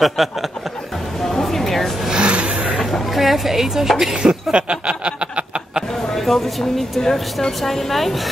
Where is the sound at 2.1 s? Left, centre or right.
Right.